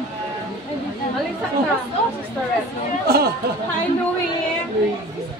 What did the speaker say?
Alisa ka, Sister Red. Hi, Louie.